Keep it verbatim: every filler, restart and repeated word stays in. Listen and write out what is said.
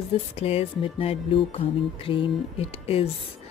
This Klairs Midnight Blue Calming Cream. It is